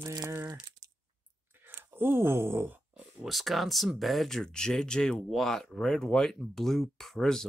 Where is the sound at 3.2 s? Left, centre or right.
Centre.